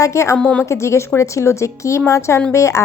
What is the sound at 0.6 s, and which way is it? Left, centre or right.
Speech, left.